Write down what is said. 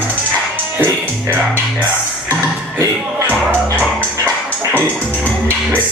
Hey, yeah. Hey. Hey.